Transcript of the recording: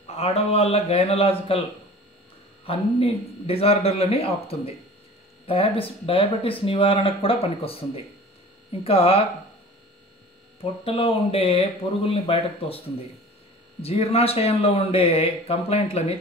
ఆడవాళ్ళ గైనలాజికల్ అన్ని డిజార్డర్లని ఆపుతుంది. డయాబెటీస్ నివారణకు కూడా పనికొస్తుంది. ఇంకా పొట్టలో ఉండే పురుగుల్ని బయటకు తోస్తుంది. జీర్ణాశయంలో ఉండే కంప్లైంట్లని.